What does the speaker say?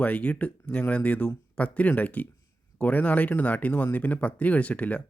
വൈകിട്ട് ഞങ്ങൾ എന്ത് ചെയ്തു, പത്തിരി ഉണ്ടാക്കി. കുറേ നാളായിട്ടുണ്ട് നാട്ടിൽ നിന്ന് വന്ന് പിന്നെ പത്തിരി കഴിച്ചിട്ടില്ല.